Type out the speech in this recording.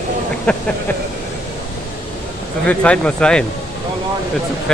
So viel Zeit muss sein. Der Zug fährt.